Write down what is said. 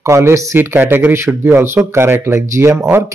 College seat category should be also correct, like GM or